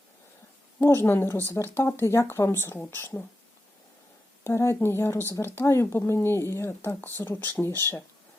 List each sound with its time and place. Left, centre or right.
0.8 s speech: left
4.4 s speech: left